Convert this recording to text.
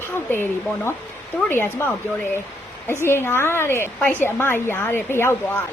ဖောက်သည်တွေပေါ့နော်သူတို့တွေကကျမကိုပြောတယ်အရင်ကတဲ့ပိုင်ရှင်အမကြီးကတဲ့ဘယ်ရောက်သွား။